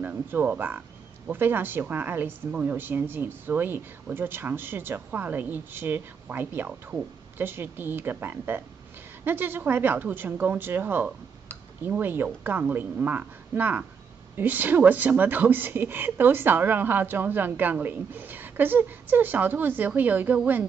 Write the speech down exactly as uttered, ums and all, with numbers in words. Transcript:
能做吧。我非常喜欢《爱丽丝梦游仙境》，所以我就尝试着画了一只怀表兔，这是第一个版本。那这只怀表兔成功之后，因为有杠铃嘛，那于是我什么东西都想让它装上杠铃。可是这个小兔子会有一个问。